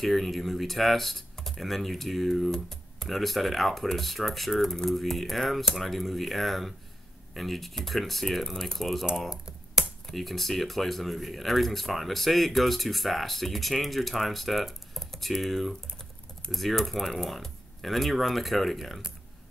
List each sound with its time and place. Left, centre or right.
0.0 s speech: centre
10.0 s speech: centre